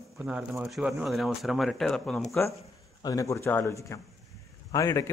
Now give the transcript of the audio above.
അപ്പോൾ നാരദ മഹർഷി പറഞ്ഞു, അതിനവസരം വരട്ടെ, അതപ്പോൾ നമുക്ക് അതിനെക്കുറിച്ച് ആലോചിക്കാം. ആ ഇടയ്ക്ക്.